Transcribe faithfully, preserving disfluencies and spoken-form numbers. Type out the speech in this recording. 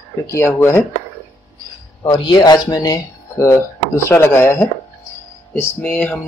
पे किया हुआ है। और ये आज मैंने दूसरा लगाया है। इसमें हम।